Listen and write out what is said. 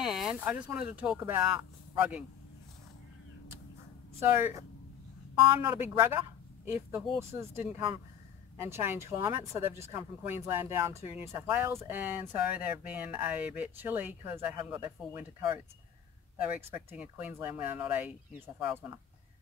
And I just wanted to talk about rugging. So I'm not a big rugger. If the horses didn't come and change climate, so they've just come from Queensland down to New South Wales, and so they've been a bit chilly because they haven't got their full winter coats. They were expecting a Queensland winter, not a New South Wales winter.